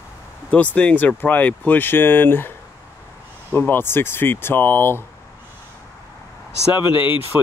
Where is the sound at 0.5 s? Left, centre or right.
Centre.